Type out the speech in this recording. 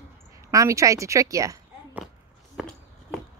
Mommy tried to trick you.